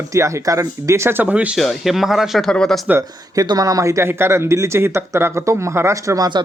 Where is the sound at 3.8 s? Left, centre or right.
Right.